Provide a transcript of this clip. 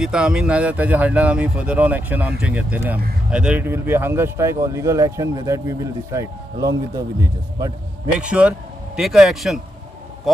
दिता आमी, नाजाल्यार तेज्या हाडल्यान आमी further on action आमचें घेतले आमी. Either it will be hunger strike or legal action, that we will decide along with the villagers, but make sure take a action.